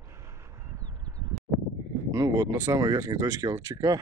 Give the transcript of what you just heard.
Ну вот, на самой верхней точке Алчака.